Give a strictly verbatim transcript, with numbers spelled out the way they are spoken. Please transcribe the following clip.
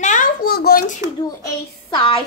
Now we're going to do a side.